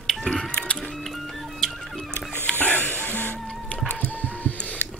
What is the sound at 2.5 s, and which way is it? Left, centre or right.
Music, left.